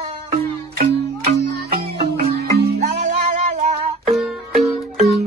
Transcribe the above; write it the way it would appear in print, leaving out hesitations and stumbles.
La la la la la.